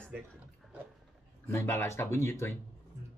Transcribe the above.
Esse daqui. Na embalagem tá bonito, hein?